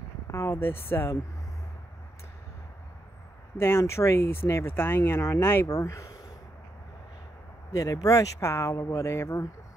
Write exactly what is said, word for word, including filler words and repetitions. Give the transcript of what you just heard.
All this um, down trees and everything, and our neighbor did a brush pile or whatever.